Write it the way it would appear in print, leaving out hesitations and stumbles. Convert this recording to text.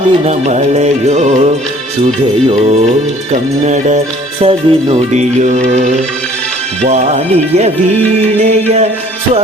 ಮಳೆಯೋ ಸುಧೆಯೋ Kannada ಸವಿನುಡಿಯೋ, ವಾಣಿಯ ವೀಣೆಯ.